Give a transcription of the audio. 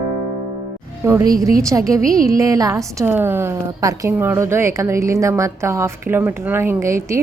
ನೋಡ್ರಿ, ಈಗ ರೀಚ್ ಆಗೇವಿ. ಇಲ್ಲೇ ಲಾಸ್ಟ್ ಪಾರ್ಕಿಂಗ್ ಮಾಡೋದು, ಯಾಕಂದ್ರೆ ಇಲ್ಲಿಂದ ಮತ್ತು ಹಾಫ್ ಕಿಲೋಮೀಟರ್ನ ಹಿಂಗೈತಿ.